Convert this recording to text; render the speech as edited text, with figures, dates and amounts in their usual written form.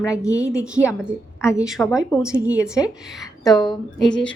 আমরা গিয়েই দেখি আমাদের আগে সবাই পৌঁছে গিয়েছে। তো এই যে।